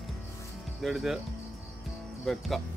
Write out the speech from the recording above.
ഇതെടുത്ത് വെക്കാം.